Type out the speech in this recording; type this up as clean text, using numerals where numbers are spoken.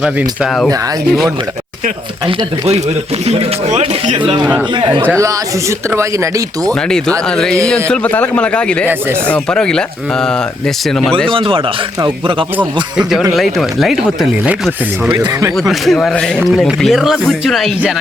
ಸಾವು. ನೋಡ್ಬೇಡ. ಎಲ್ಲ ಸುಸೂತ್ರವಾಗಿ ನಡೆಯಿತು. ನಡೆಯಿತು, ಆದ್ರೆ ಇಲ್ಲಿ ಒಂದು ಸ್ವಲ್ಪ ತಲಕ ಮಲಕ ಆಗಿದೆ. Yes. ಪರವಾಗಿಲ್ಲ. ನೆಕ್ಸ್ಟ್ ನಮ್ಮ ಒಂದು ವಾಡ ಪೂರ ಕಪ್ಪು ಕಪ್ಪು. Light light ಬತ್ತಲ್ಲಿ, light ಬತ್ತಲ್ಲಿ. ಕೇರಳ ಗುಚ್ಚು ಈ ಜನ.